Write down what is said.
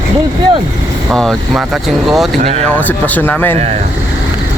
Bulp yun. Oh, mga kachingko, tingnan niyo ang sitwasyon namin.